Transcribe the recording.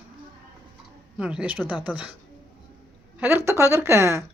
ನೋಡಿರಿ ಎಷ್ಟು ಉದ್ದ ಆಗ್ತದ. ಹಗರ್ಕ ತಕೋ, ಹಗರ್ಕ.